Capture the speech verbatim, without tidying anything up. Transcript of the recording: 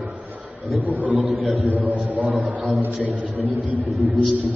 I think what we're looking at here an awful lot on the climate change is many people who wish to.